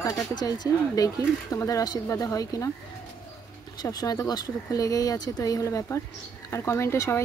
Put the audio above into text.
কাটাতে চাইছি, দেখি তোমাদের আশীর্বাদে হয় কিনা। সবসময় তো কষ্ট দুঃখ লেগেই আছে, তো এই হলো ব্যাপার। আর কমেন্টে সবাই।